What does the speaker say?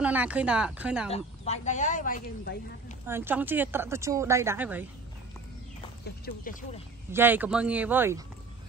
ណាឃើញថា វាយដីហើយវាយគេមិនវាយហាត់ ចង់ជាត្រាក់ទៅជួដីដែរវ៉ៃ ចេះជូចេះឈូដែរ យាយក៏មើលងាយវើយ។